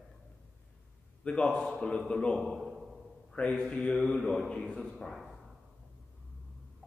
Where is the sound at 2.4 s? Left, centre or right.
Centre.